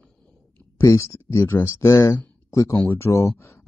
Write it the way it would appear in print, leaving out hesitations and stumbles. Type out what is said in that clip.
Paste the address there, click on withdraw.